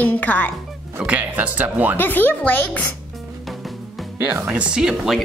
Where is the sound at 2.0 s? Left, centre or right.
Left.